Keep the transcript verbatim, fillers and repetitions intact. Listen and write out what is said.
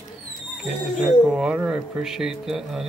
Getting a drink of water. I appreciate that, honey.